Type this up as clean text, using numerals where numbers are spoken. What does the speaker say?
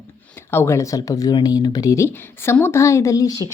ಅವುಗಳ ಸ್ವಲ್ಪ ವಿವರಣೆಯನ್ನು ಬರೀರಿ. ಸಮುದಾಯದಲ್ಲಿ.